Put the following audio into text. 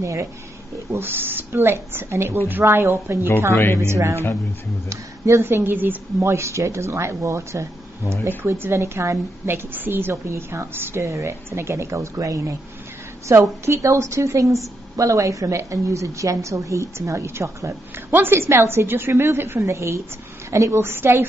Near it, it will split and it will dry up and you can't move it around. You can't do anything with it. The other thing is moisture. It doesn't like water. Right. Liquids of any kind make it seize up and you can't stir it, and again it goes grainy. So keep those two things well away from it and use a gentle heat to melt your chocolate. Once it's melted, just remove it from the heat and it will stay